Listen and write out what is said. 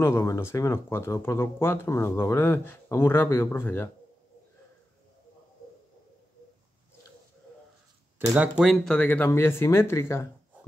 2, menos 6, menos 4, 2 por 2, 4, menos 2, ¿verdad? Va muy rápido, profe, ya. ¿Te das cuenta de que también es simétrica?